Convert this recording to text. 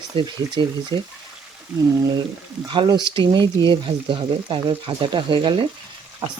আস্তে ভেজে ভেজে ভালো স্টিমেই দিয়ে ভাজতে হবে। তারপর ভাজাটা হয়ে গেলে আস্তে।